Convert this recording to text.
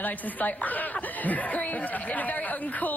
And I just like, screamed in a very uncool